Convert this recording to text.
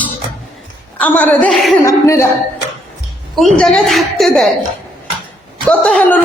আমারে দেখেন আপনারা কোন জায়গায় থাকতে দেয়, কত হেন।